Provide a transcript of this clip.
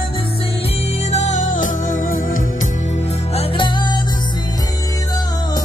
Agradecido, agradecido.